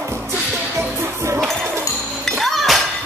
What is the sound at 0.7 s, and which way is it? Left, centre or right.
Music, right.